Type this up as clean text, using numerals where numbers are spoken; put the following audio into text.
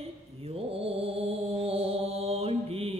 より。